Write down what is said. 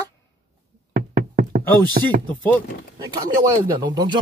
Oh shit, the fuck? Man, calm your ass down. Don't jump.